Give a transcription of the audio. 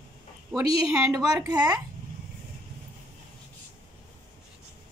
और ये हैंडवर्क है।